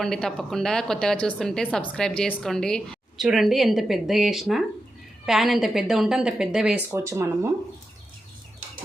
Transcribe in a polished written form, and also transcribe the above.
తప్పకుండా కొత్తగా చూస్తుంటే సబ్స్క్రైబ్ చేసుకోండి. చూడండి ఎంత పెద్ద వేసినా, ప్యాన్ ఎంత పెద్ద ఉంటే అంత పెద్ద వేసుకోవచ్చు మనము.